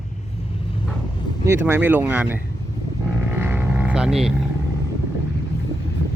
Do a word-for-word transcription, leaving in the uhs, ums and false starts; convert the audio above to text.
นี่ทำไมไม่ลงงานเนี่ย ซานี่